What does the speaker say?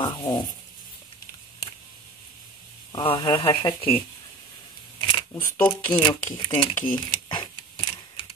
Marrom. Ó, ela racha aqui. Uns toquinhos aqui que tem aqui.